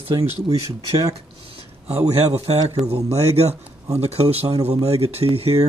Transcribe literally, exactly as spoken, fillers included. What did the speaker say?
Things that we should check. Uh, we have a factor of omega on the cosine of omega t here.